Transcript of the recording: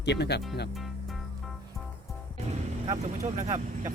เก็บนะครับ ครับท่านผู้ชมนะครับจะ